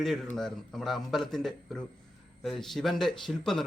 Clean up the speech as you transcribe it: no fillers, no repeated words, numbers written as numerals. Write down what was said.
Video ഇട്ടിട്ടുണ്ടായിരുന്നു. നമ്മുടെ അമ്പലത്തിന്റെ ഒരു ശിവന്റെ ശില്പ.